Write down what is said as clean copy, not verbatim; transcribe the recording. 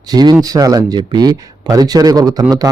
జీవించాలని చెప్పి పరిచర్య కొరకు తన్ను తాను.